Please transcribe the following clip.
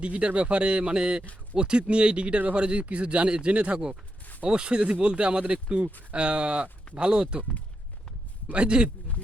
দিঘিটার ব্যাপারে, মানে অতীত নিয়ে এই দিঘিটার ব্যাপারে যদি কিছু জেনে থাকো, অবশ্যই যদি বলতে আমাদের একটু ভালো হতো। ভাইজিৎ।